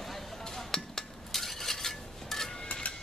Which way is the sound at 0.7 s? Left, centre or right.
Centre.